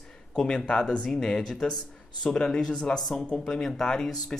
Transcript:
comentadas e inéditas sobre a legislação complementar e especial.